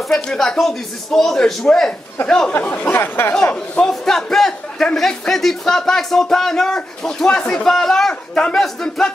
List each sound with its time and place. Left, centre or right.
0.1 s speech: centre
2.5 s speech: centre
3.8 s a man's voice: centre